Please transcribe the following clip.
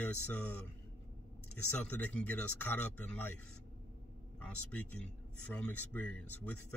It's something that can get us caught up in life. I'm speaking from experience with